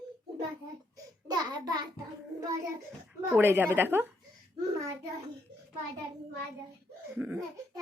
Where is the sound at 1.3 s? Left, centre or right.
Centre.